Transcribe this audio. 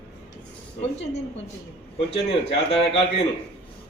కొంచెం తిను, కొంచెం తిను. కొంచెం తిను, చేతన కాడికి తిను.